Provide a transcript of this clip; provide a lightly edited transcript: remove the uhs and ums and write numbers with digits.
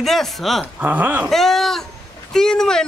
विदेश? हाँ हाँ। ए 3 महीना।